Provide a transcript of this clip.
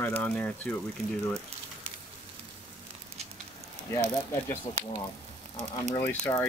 Right on there and see what we can do to it. Yeah, that just looks wrong. I'm really sorry.